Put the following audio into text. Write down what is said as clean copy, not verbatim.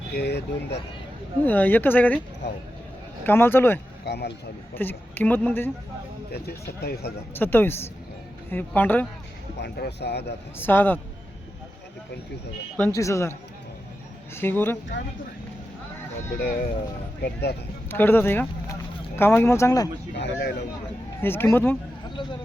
हे दोन दात. एकच आहे का ते? हो. कामाला चालू आहे? कामाला चालू. त्याची किंमत मग त्याची? त्याचे 27,000. 27. हे पांढरं? पांढरा सहा दात. सहा दात. त्याचे 25,000. 25,000. हे गोरं? बडं कडदात. कडदात आहे का? कामा गिमाला चांगला आहे? कायला लावून. याची किंमत मग?